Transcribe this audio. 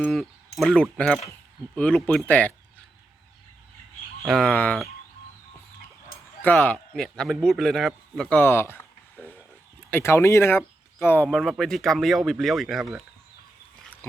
มันหลุดนะครับหรือลูกปืนแตก ก็เนี่ยทำเป็นบูทไปเลยนะครับ แล้วก็ ไอ้เขานี้นะครับ ก็มันมาเป็นที่กำเลี้ยวบีบเลี้ยวอีกนะครับเนี่ย